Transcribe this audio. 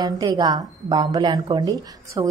అంటే ఇక బాంబులే అనుకోండి. సో.